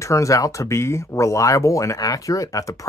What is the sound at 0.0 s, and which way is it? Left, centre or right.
Speech, left.